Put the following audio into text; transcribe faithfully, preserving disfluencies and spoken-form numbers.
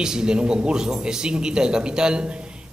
En un concurso, es sin quita de capital.